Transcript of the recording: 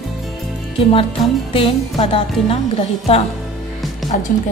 किमर्थम तेन पदातिना ग्रहीता। अर्जुन।